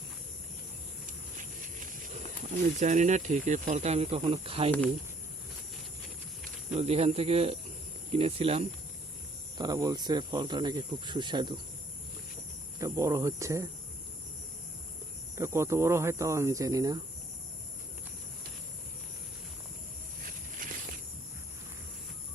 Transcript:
আমি জানি না ঠিক, এই ফলটা আমি কখনো খাইনি। তো যেখান থেকে কিনেছিলাম তারা বলছে ফলটা নাকি খুব সুস্বাদু। এটা বড় হচ্ছে, এটা কত বড় হয় তাও আমি জানি না।